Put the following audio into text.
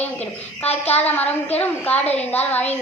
கெடும். காய்க்காத மரம் கெடும், காடெரிந்தால் மழையும்.